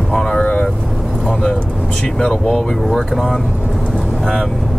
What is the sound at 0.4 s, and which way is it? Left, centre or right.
Vehicle, left.